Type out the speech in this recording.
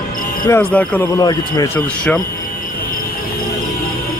Biraz daha kalabalığa gitmeye çalışacağım.